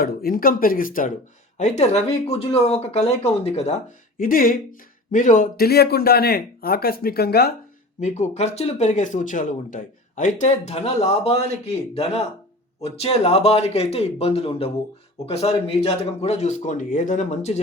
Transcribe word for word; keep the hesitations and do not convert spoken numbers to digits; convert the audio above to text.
Income పెరిగిస్తాడు. అయితే రవి కుజులు ఒక కలయిక ఉంది కదా, ఇది మీరు తెలియకుండానే ఆకస్మికంగా మీకు ఖర్చులు పెరిగే సూచనలు ఉంటాయి. అయితే ధన లాభానికి, ధన వచ్చే లాభానికైతే ఇబ్బందులు ఉండవు. ఒకసారి మీ జాతకం కూడా చూసుకోండి. ఏదైనా మంచి.